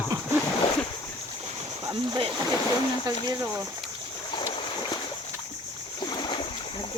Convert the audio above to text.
Paambay takip doon ng kaldero.